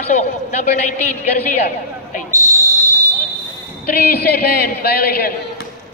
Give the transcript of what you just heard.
Pasok, number 19, Garcia. Ay. 3 seconds violation.